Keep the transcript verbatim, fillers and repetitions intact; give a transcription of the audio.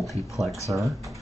Multiplexer.